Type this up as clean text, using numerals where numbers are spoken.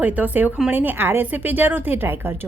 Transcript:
હોય તો સેવ ખમણીની આ રેસીપી જરૂરથી ટ્રાય કરજો.